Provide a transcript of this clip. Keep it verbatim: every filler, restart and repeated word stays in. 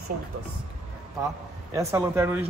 Soltas, tá? Essa é a lanterna original.